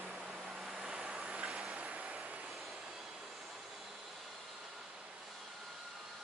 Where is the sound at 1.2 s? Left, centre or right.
Centre.